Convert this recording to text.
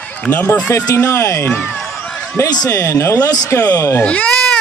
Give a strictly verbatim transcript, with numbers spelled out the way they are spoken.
Number fifty-nine, Mason Olesko. Yeah!